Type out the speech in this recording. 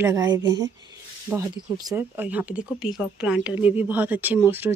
लगाए हुए हैं, बहुत ही खूबसूरत। और यहाँ पे देखो पीकॉक प्लांटर में भी बहुत अच्छे मॉस रोज।